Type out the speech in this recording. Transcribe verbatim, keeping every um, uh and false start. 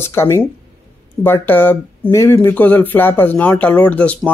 Coming, but uh, maybe mucosal flap has not allowed the small.